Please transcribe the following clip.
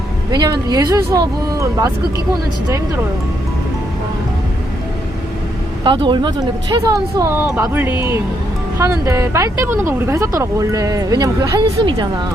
왜냐면 예술 수업은 마스크 끼고는 진짜 힘들어요. 나도 얼마 전에 그 최선 수업 마블링 하는데 빨대 부는 걸 우리가 했었더라고 원래. 왜냐면 그게 한숨이잖아.